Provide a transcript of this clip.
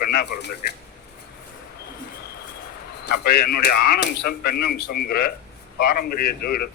பெண்ணாக பிறந்திருக்கேன். அப்போ என்னுடைய ஆணம்சம் பெண்ணம்சம்ங்கிற பாரம்பரிய ஜோதிட.